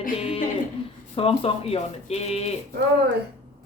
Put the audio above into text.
เจ สองสองเอี่ยวนะเจ โอ้ย